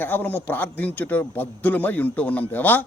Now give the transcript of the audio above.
కేవలము ప్రార్థించుట బద్దులమై ఉంటూ ఉన్నాం. దేవా.